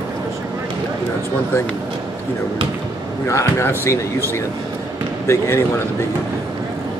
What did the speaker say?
You know, it's one thing, you know, I mean, I've seen it, you've seen it. Anyone in the big.